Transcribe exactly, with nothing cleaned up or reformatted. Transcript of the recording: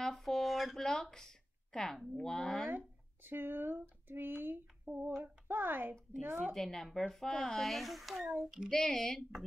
Four blocks. Count. One. One, two, three, four, five. No, This is the number five. That's the number five. Then.